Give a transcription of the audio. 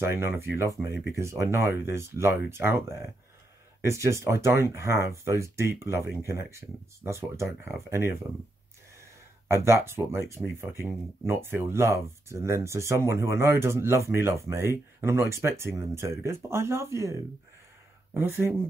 Say none of you love me, because I know there's loads out there. It's just I don't have those deep loving connections. That's what I don't have, any of them. And that's what makes me fucking not feel loved. And then so someone who I know doesn't love me, love me, and I'm not expecting them to, goes, but I love you. And I think,